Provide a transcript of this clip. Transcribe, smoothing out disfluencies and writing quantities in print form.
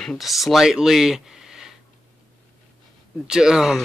Slightly.